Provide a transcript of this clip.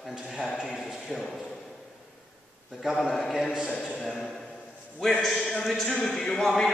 and to have Jesus killed. The governor again said to them, Which of the two do you want me